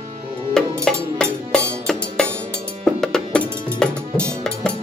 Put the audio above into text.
(no speech)